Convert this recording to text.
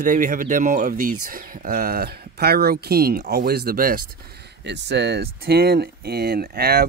Today we have a demo of these Pyroking, always the best. It says 10 in